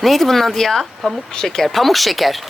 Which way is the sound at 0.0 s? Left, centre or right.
Centre.